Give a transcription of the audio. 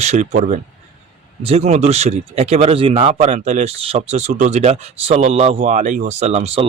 শরীফ পড়বেন, যে কোনো দুরূদ শরীফ। একেবারে যদি না পারেন তাহলে সবচেয়ে ছোটো যেটা সাল্লাল্লাহু আলাইহি ওয়াসাল্লাম।